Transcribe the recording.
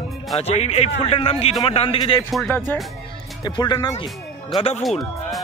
আচ্ছা, এই ফুলটার নাম কি? তোমার ডান দিকে যে এই ফুলটা আছে, এই ফুলটার নাম কি? গাঁদা ফুল।